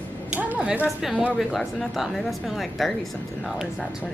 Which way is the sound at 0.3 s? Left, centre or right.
Centre.